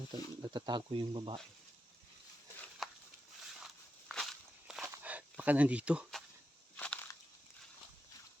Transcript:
Nagtatago yung babae. Baka nandito.